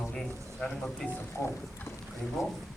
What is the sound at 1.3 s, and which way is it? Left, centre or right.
Speech, left.